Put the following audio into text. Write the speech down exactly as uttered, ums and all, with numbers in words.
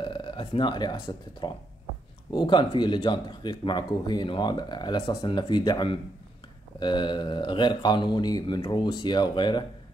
أثناء رئاسة ترامب، وكان في لجان تحقيق مع كوهين وهذا على أساس انه في دعم آه، غير قانوني من روسيا وغيره.